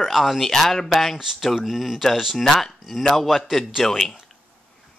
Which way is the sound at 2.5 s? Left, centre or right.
Centre.